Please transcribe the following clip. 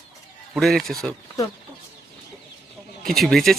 পুড়ে গেছে সব। কিছু বেঁচেছে?